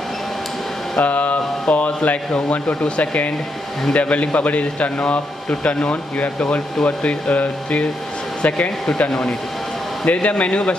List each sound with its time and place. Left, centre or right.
0.9 s a man's voice: left
8.6 s a man's voice: left
10.0 s a man's voice: left